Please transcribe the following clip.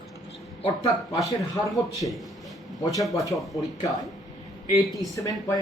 অর্থাৎ পাশের হার হচ্ছে বছর বছর পরীক্ষায় 87.